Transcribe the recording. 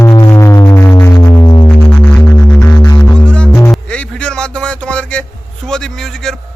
বন্ধুরা, এই ভিডিওর মাধ্যমে তোমাদেরকে শুভদীপ মিউজিকের